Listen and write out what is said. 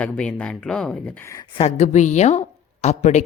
సగ్గుబియ్యం దాంట్లో సగ్గుబియ్యం అప్పటికి.